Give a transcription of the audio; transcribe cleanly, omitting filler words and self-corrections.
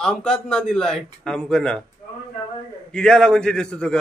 आमकांच ना ती लायट. आमकां ना. कित्याक लागून दिसता तुका?